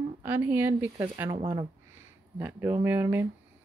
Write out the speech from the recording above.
on hand because I don't want to not do them, you know what I mean?